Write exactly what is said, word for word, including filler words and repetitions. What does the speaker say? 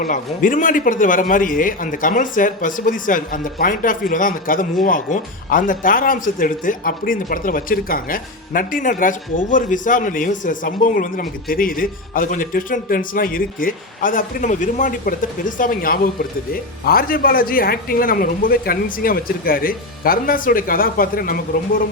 ஆகும். விருமாண்டி படத்தில் வர மாதிரியே அந்த கமல் சார், பசுபதி சார் அந்த பாயிண்ட் ஆஃப் வியூல தான் அந்த கதை மூவ் ஆகும். அந்த தாராம்சத்தை எடுத்து அப்படி இந்த படத்தில் வச்சிருக்காங்க. நட்டி நட்ராஜ் ஒவ்வொரு விசாரணையிலையும் சில சம்பவங்கள் வந்து நமக்கு தெரியுது. அது கொஞ்சம் ட்விஸ்ட் அண்ட் டர்ன்ஸ்லாம் இருக்கு. அது அப்படி நம்ம விருமாண்டி படத்தை பெருசாக ஞாபகப்படுத்துது. ஆர்ஜே பாலாஜி ஆக்டிங்ல நம்மளை ரொம்பவே கன்வின்சிங்காக வச்சிருக்காரு. கருணாஸோட கதாபாத்திரம் நமக்கு ரொம்ப ரொம்ப.